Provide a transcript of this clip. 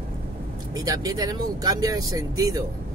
Y también tenemos un cambio de sentido.